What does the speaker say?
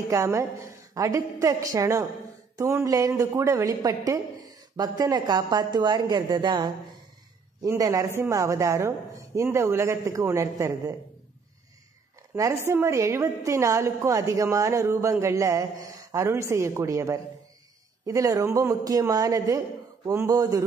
அடுத்த க்ஷணம் தூண்லேருந்து கூட வெளிப்பட்டு பக்தனை காப்பாத்துவாருங்கிறத தான் இந்த நரசிம்ம அவதாரம் இந்த உலகத்துக்கு உணர்த்துறது. நரசிம்மர் 74க்கும் அதிகமான ரூபங்கள்ல அருள் செய்யக்கூடியவர். இதுல ரொம்ப முக்கியமானது 9.